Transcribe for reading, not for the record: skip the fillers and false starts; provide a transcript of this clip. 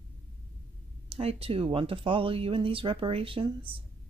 I too want to follow you in these reparations.